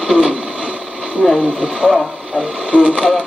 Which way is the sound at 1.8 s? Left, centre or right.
Right.